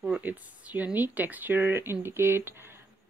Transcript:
For its unique texture indicate.